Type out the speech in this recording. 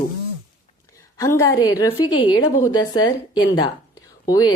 ಹಂಗಾರೆ ರಫಿಗೆ ಹೇಳಬಹುದಾ ಸರ್ ಎಂದ. ಓ.